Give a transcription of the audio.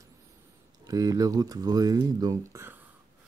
Et la route vraie, donc.